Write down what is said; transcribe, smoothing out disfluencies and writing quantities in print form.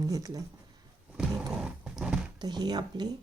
घेतलं आहे. ठीक आहे, तर ही आपली.